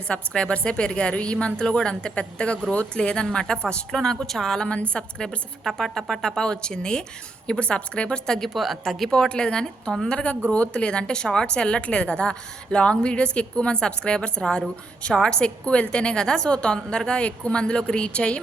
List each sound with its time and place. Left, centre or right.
0.1 s a woman's voice: centre
5.6 s a woman's voice: centre
8.4 s a woman's voice: centre
9.0 s a woman's voice: centre